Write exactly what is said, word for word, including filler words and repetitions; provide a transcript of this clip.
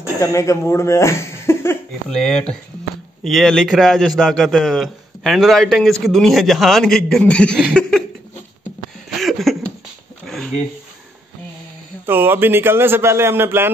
करने के मूड में है। प्लेट। ये लिख रहा है जिस ताकत हैंड राइटिंग इसकी दुनिया जहान की गंदी। तो अभी निकलने से पहले हमने प्लान।